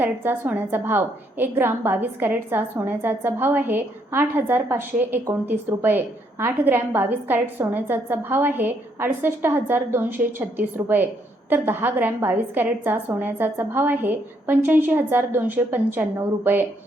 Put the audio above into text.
कॅरेटचा सोन्याचा भाव. 1 ग्राम 22 कॅरेटचा सोन्याचा आजचा भाव आहे 8,529 रुपये. 8 ग्रॅम 22 कॅरेट सोन्याचा आजचा भाव आहे 68,236 रुपये. तर 10 ग्रॅम 22 कॅरेटचा सोन्याचा आजचा भाव आहे 85,295 रुपये.